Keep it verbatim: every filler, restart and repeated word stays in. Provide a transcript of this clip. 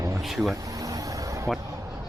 ชื่อวัด วัด